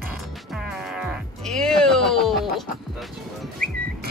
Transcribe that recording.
Ew. That's funny.